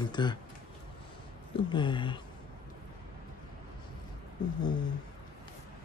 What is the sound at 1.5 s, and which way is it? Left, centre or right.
Speech, centre.